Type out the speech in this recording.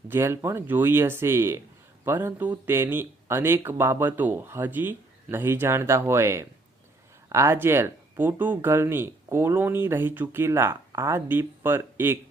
Jail પણ જોઈ હશે, પરંતુ તેની અનેક બાબતો હજી નહીં જાણતા હોય. આ જેલ પોર્ટુગલની કોલોની રહી ચૂકેલા આ દ્વીપ પર એક.